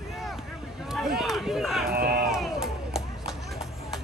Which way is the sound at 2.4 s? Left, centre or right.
Centre.